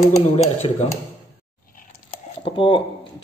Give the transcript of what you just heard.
നമുക്കൊന്നുകൂടി അരച്ചെടുക്കാം. അപ്പോൾ.